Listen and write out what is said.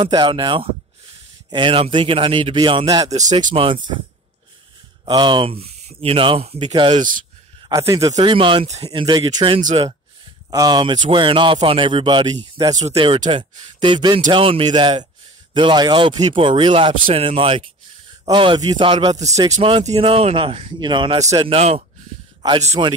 Out now, and I'm thinking I need to be on that, the 6 month, you know, because I think the 3 month Invega Trinza, it's wearing off on everybody. That's what they were they've been telling me that they're like, oh, people are relapsing, and like, oh, have you thought about the 6 month, you know? And I said no. I just wanted to